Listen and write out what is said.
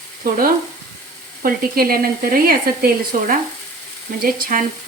थोडं पलटी केल्यानंतरही याचं तेल सोडा, म्हणजे छान.